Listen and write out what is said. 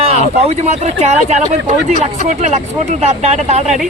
ఫౌజీ మాత్రం చాలా చాలా మంది. ఫౌజీ 1,00,000 కోట్లు, 1,00,000 కోట్లు దాట ఆల్రెడీ.